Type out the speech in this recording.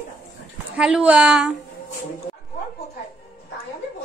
হালুয়া।